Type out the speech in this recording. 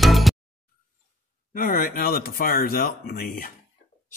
All right, now that the fire's out and the